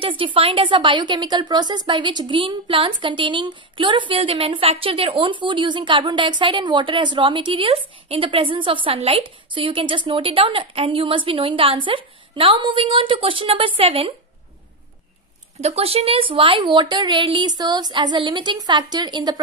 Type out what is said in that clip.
It is defined as a biochemical process by which green plants containing chlorophyll, they manufacture their own food using carbon dioxide and water as raw materials in the presence of sunlight. So you can just note it down and you must be knowing the answer. Now moving on to question number 7. The question is why water rarely serves as a limiting factor in the